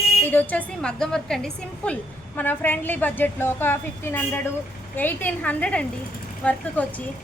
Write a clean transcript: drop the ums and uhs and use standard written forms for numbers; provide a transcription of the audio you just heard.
ఇది వచ్చేసి మగ్గం వర్క్ అండి. సింపుల్, మన ఫ్రెండ్లీ బడ్జెట్లో ఒక 1500, 1800 అండి వర్క్కి వచ్చి.